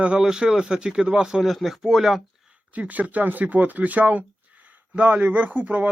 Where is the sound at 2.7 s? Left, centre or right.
Right.